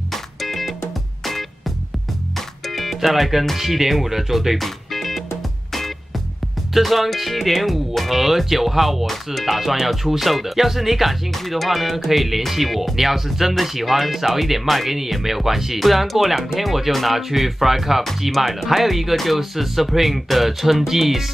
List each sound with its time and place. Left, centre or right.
0.1 s music: centre
2.7 s music: centre
3.5 s speech: centre
4.6 s music: centre
6.7 s speech: centre
11.3 s speech: centre
19.1 s speech: centre
19.5 s speech: centre